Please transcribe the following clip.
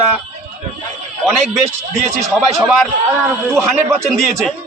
অনেক বেস্ট দিয়েছি, সবাই সবার 200% দিয়েছে।